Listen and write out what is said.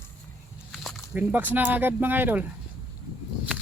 Queen box na agad mga idol.